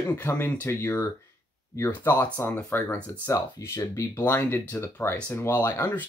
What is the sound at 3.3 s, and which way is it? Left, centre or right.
Speech, left.